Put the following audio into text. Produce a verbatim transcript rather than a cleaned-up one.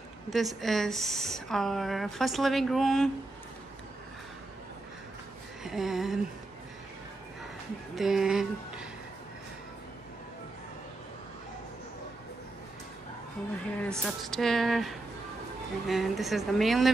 This is our first living room, and then over here is upstairs, and this is the main living.